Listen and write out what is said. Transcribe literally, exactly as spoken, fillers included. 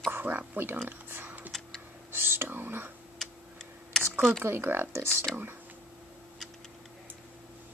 Crap, we don't have stone. Let's quickly grab this stone.